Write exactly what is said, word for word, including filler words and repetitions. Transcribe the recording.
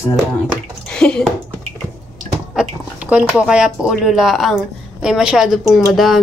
Na lang ito. At kon po, kaya po ulo laang ay masyado pong madami.